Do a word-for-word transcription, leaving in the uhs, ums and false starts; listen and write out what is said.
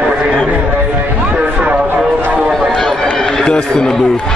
Dust in the booth.